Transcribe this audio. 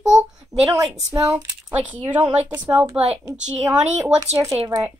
They don't like the smell. Like, you don't like the smell, but Gianni, what's your favorite?